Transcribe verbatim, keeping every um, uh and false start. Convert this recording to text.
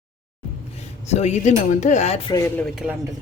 So இது நான் வந்து ஏர் ஃப்ரையரில் வைக்கலான்றது.